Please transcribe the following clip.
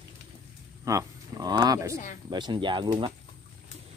Không, đó, bèo xanh vàng luôn đó.